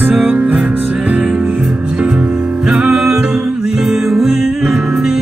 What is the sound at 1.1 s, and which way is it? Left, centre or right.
Music, centre.